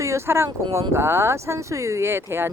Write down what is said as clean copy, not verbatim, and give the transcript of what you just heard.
사랑공원과 산수유에 대한